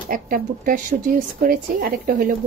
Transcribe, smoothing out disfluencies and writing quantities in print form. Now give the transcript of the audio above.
একটা ভুট্টার সুজি ইউজ করেছি, আরেকটা হলো।